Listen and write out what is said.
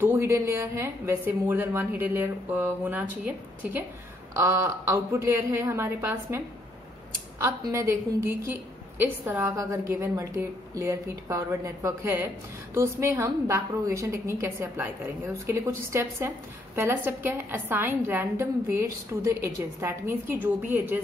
दो hidden layer है, वैसे more than one hidden layer होना चाहिए, ठीक है। आउटपुट लेयर है हमारे पास में। अब मैं देखूंगी कि इस तरह का अगर given multi layer feed forward network है तो उसमें हम back propagation technique कैसे अप्लाई करेंगे। तो उसके लिए कुछ स्टेप्स हैं। पहला स्टेप क्या है, assign random weights to the edges. That means कि जो भी एजेस